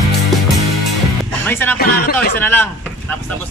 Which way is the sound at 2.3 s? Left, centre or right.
Centre.